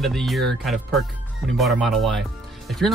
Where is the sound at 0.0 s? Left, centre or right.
Centre.